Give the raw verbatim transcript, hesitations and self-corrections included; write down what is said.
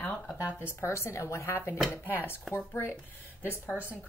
Out about this person and what happened in the past. Corporate, this person.